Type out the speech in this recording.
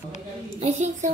I think so.